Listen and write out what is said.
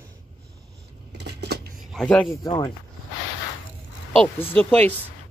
I gotta get going. Oh, this is the place.